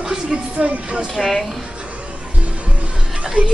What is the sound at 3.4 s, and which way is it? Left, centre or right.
Speech, right.